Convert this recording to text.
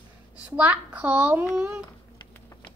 Swancombe.